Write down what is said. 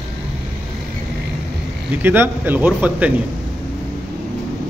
دي كده الغرفة التانية.